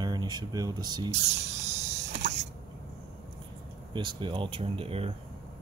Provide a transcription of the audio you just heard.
There, and you should be able to see basically all turned to air.